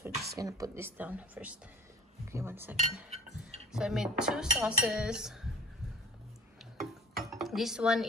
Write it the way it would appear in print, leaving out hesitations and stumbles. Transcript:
We're just gonna put this down first. Okay, 1 second. So I made two sauces. This one